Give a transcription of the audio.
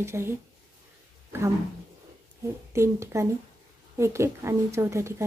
आहे खांब. हे तीन ठिकाणी एक एक आणि चौथ्या ठिकाणी.